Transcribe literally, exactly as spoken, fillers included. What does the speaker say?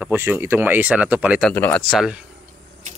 Tapos yung itong maisa na to, palitan to ng atsal.